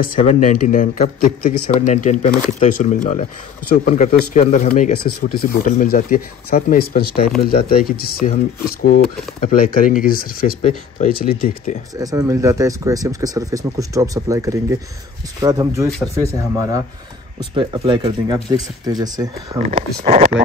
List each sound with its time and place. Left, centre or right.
0.0 s speech: left
11.9 s speech: centre